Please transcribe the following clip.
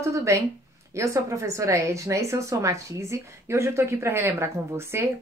Tudo bem? Eu sou a professora Edna, esse é o Somatize e hoje eu tô aqui para relembrar com você